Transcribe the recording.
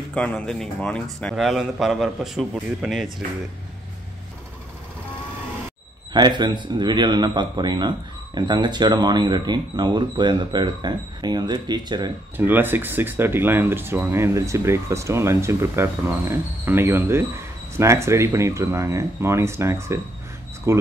Corn வந்து இன்றைக்கி morning snacks. ஒரு ஆள் வந்து பரபரப்பாக ஷூ போட்டு இது பண்ணி வச்சிருக்குது. ஹாய் ஃப்ரெண்ட்ஸ், இந்த வீடியோவில் என்ன பார்க்க போகிறீங்கன்னா என் தங்கச்சியோட மார்னிங் ரொட்டீன். நான் ஊருக்கு போயிருந்தப்போ எடுத்தேன். நீங்கள் வந்து டீச்சரு ஜென்ரலாக 6:30க்கெலாம் எழுந்திரிச்சிருவாங்க. எழுந்திரிச்சி பிரேக்ஃபாஸ்ட்டும் லஞ்சும் ப்ரிப்பேர் பண்ணுவாங்க. அன்றைக்கி வந்து ஸ்நாக்ஸ் ரெடி பண்ணிகிட்டு இருந்தாங்க, மார்னிங் ஸ்நாக்ஸு.